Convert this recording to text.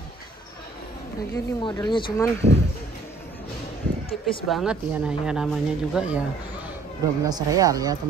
Begini modelnya, cuman tipis banget ya. Nah ya namanya juga ya 12 real ya.